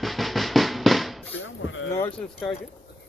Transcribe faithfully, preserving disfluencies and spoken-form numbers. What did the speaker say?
Ja, maar, uh... Nou, ik zal even kijken.